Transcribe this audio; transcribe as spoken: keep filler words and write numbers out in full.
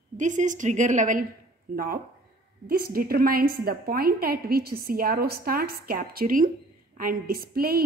This is trigger level knob. This determines the point at which C R O starts capturing and displaying.